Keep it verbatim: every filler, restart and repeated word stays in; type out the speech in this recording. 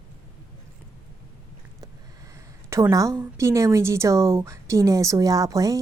ထို့နောက်ပြည်နယ်ဝန်ကြီးချုပ်ပြည်နယ်အစိုးရအဖွဲ့။